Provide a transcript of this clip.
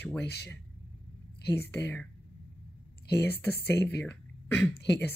Situation. He's there. He is the Savior. He is.